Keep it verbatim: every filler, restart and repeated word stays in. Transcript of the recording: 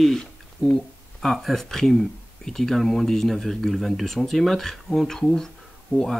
O A F' est égal à moins dix-neuf virgule vingt-deux centimètres, on trouve O A.